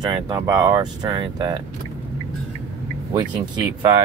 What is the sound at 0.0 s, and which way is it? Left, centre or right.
Speech, centre.